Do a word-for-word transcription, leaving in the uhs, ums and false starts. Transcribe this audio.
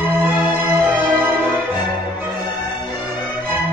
(no speech)